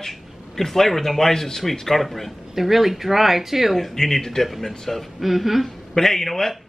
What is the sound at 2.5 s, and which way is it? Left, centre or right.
Speech, centre.